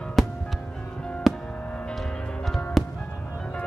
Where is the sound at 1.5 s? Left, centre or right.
Centre.